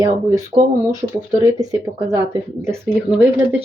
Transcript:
Я обов'язково мушу повторитися і показати для своїх нових глядачів.